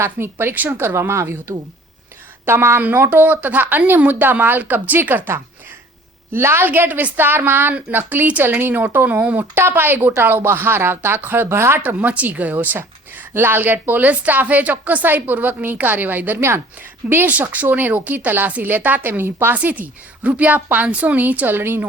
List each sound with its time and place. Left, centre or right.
0.0 s a woman's voice: right
6.7 s a woman's voice: right
11.8 s a woman's voice: right
13.3 s a woman's voice: right
19.5 s a woman's voice: right